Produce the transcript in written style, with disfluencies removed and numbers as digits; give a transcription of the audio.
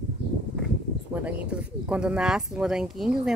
Os moranguinhos, quando nascem os moranguinhos, né?